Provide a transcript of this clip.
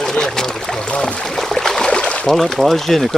Pov lawv pov ze nws.